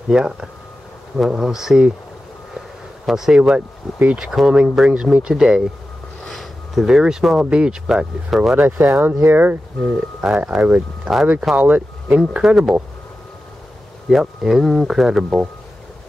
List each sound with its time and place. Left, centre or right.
0.1 s speech: centre
3.1 s speech: centre
6.2 s a sound: centre
7.4 s speech: centre
8.5 s speech: right
10.2 s speech: centre
12.2 s speech: centre
14.0 s speech: centre